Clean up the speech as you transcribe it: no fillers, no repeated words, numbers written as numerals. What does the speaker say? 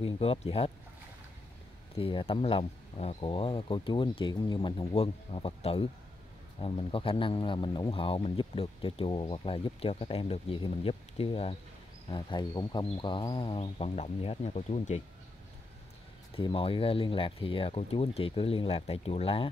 Quyên góp gì hết. Thì tấm lòng của cô chú anh chị cũng như mạnh thường quân, Phật tử, mình có khả năng là mình ủng hộ, mình giúp được cho chùa hoặc là giúp cho các em được gì thì mình giúp, chứ thầy cũng không có vận động gì hết nha cô chú anh chị. Thì mọi liên lạc thì cô chú anh chị cứ liên lạc tại chùa Lá.